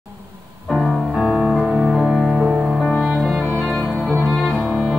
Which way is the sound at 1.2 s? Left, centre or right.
Centre.